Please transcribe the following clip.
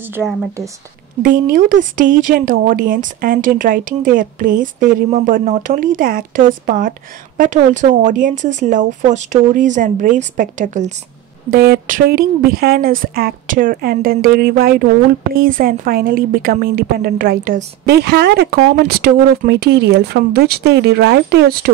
Dramatist. They knew the stage and the audience, and in writing their plays, they remembered not only the actor's part but also audience's love for stories and brave spectacles. Their trading began as actor, and then they revived old plays and finally become independent writers. They had a common store of material from which they derived their stories.